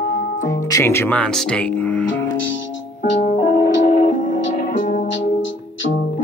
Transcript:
Change your mind state.